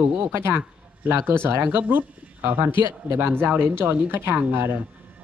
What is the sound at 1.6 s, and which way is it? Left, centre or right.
Speech, right.